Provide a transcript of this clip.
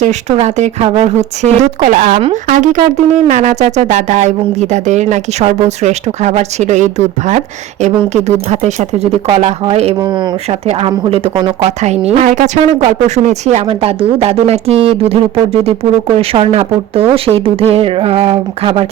শ্রেষ্ঠ রাতের খাবার হচ্ছে দুধ কলা আম। আগেকার দিনে নানা চাচা দাদা এবং দিদাদের নাকি সর্বশ্রেষ্ঠ খাবার ছিল এই দুধ ভাত, এবং কি দুধ ভাতের সাথে যদি কলা হয় এবং সাথে আম হলে তো কোনো কথাই নেই। মায়ের কাছে অনেক গল্প শুনেছি, আমার দাদু দাদু নাকি দুধের উপর যদি পুরো করে সর না পড়তো সেই দুধের খাবার।